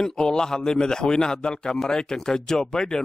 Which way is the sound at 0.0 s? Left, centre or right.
Centre.